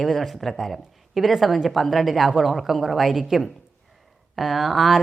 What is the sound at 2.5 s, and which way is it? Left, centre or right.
Speech, centre.